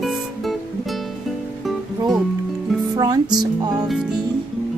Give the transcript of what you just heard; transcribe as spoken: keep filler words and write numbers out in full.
Road in front of the